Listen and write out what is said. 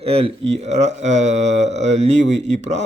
L і лівий і правий.